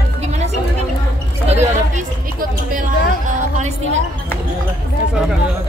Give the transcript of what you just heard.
Gimana sih mungkin sebagai artis ikut membela Palestina? Alhamdulillah.